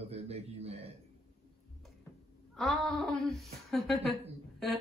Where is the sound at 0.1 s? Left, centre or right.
Right.